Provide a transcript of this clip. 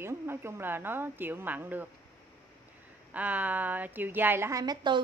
Nói chung là nó chịu mặn được. Chiều dài là 2,4 m.